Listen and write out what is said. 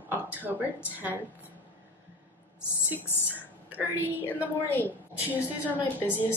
October 10th, 6:30 in the morning. Tuesdays are my busiest.